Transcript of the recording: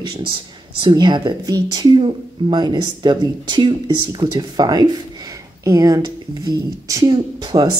So we have that V2 minus W2 is equal to 5, and V2 plus